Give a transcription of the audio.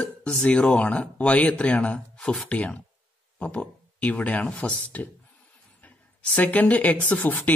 0 ആണ്, വൈ എത്രയാണ്? 50 ആണ്. അപ്പോൾ ഇവിടെയാണ് first. Second X 50.